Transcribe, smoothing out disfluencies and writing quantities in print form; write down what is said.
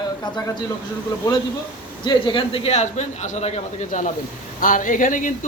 কাছাকাছি লোকেশনগুলো বলে দিব, যে যেখান থেকে আসবেন আসার আগে আমাদেরকে জানাবেন। আর এখানে কিন্তু।